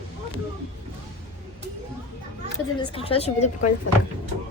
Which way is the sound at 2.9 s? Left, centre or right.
Centre.